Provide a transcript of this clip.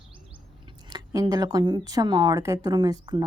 ఇందులో కొంచెం మామిడికాయ తురుము వేసుకున్నాం.